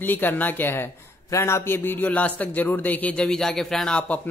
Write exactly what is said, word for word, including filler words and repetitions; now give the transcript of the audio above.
करना क्या है। फ्रेंड आप ये वीडियो लास्ट तक जरूर देखिए, जब ही जाके फ्रेंड आप अपना।